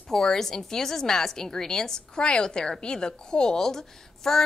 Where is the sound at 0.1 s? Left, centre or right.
Centre.